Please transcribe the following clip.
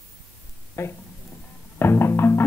Bye.